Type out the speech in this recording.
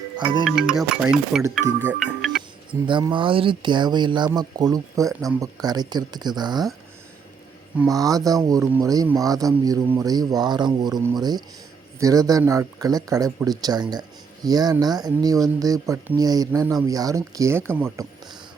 அதை நீங்கள் பயன்படுத்துங்க. இந்த மாதிரி தேவையில்லாமல் கொழுப்பை நம்ம கரைக்கிறதுக்கு தான் மாதம் ஒரு முறை, மாதம் இருமுறை, வாரம் ஒரு முறை விரத நாட்களை கடைப்பிடிச்சாங்க. ஏன்னா நீ வந்து பட்டினியாக இருந்தால் நாம் யாரும் கேட்க மாட்டோம்.